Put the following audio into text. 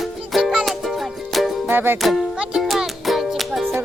Bye bye कर.